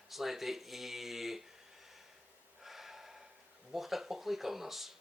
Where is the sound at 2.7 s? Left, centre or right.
Centre.